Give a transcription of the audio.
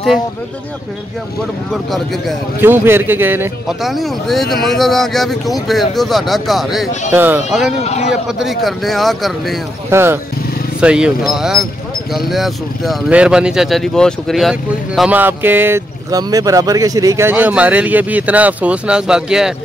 थे। ਫੇਰ ਕੇ ਉਗੜ ਬੁਗੜ ਕਰਕੇ ਗਏ ਨੇ। क्यों फेर के गए ने? ਪਤਾ ਨਹੀਂ, ਹੁਣ ਤੇ ਇਹ ਮੰਗਦਾ ਦਾ ਗਿਆ ਵੀ ਕਿਉਂ ਫੇਰਦੇ ਹੋ, ਸਾਡਾ ਘਰ ਏ। ਅਗੇ ਨਹੀਂ ਉੱਚੀ ਹੈ, ਪੱਧਰੀ ਕਰਨੇ ਆ, ਕਰਨੇ ਆ। हाँ, सही हो गया। ਹਾਂ, ਇਹ ਗੱਲ ਹੈ, ਸੂਰਤ ਹਾਲ। मेहरबानी चाचा जी, बहुत शुक्रिया। नहीं, कोई हम आपके गम में बराबर के शरीक हैं जी। हमारे लिए भी इतना अफसोसनाक वाकया है।